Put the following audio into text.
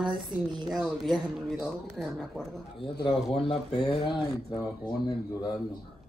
No distinguía o ya se me olvidó, porque no me acuerdo. Ella trabajó en La Pera y trabajó en El Durazno.